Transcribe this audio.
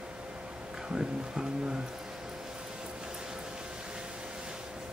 Carbon.